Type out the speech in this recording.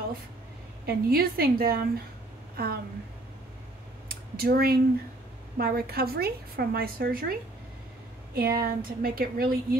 And using them during my recovery from my surgery, and make it really